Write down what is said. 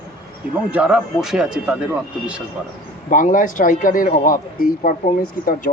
এবং যারা বসে আছে তাদেরও আত্মবিশ্বাস বাড়াবে। বাংলায় স্ট্রাইকারের অভাব, এই পারফরমেন্স কি তার?